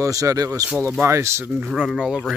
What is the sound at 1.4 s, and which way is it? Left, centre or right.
Speech, right.